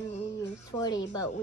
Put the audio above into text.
We use 40, but we